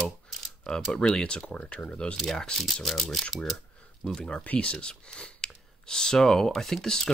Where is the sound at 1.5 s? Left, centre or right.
Left.